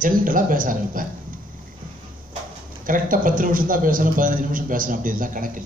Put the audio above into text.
ஜென்ரலாக பேச ஆரம்பிப்பார். கரெக்டாக 10 நிமிஷம் தான் பேசணும், 15 நிமிஷம் பேசணும் அப்படின்லாம் கணக்கு.